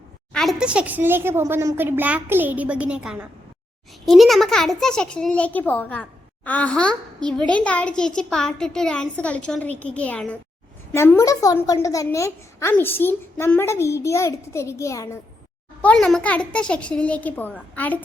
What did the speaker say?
അടുത്ത സെക്ഷനിലേക്ക് പോകുമ്പോൾ നമുക്കൊരു ബ്ലാക്ക് ലേഡി ബഗിനെ കാണാം. ഇനി നമുക്ക് അടുത്ത സെക്ഷനിലേക്ക് പോകാം. ആഹാ, ഇവിടെയും താഴെ ചേച്ചി പാട്ടിട്ട് ഡാൻസ് കളിച്ചുകൊണ്ടിരിക്കുകയാണ്. നമ്മുടെ ഫോൺ കൊണ്ട് തന്നെ ആ മെഷീൻ നമ്മുടെ വീഡിയോ എടുത്തു തരികയാണ്. അപ്പോൾ നമുക്ക് അടുത്ത സെക്ഷനിലേക്ക് പോകാം. അടുത്ത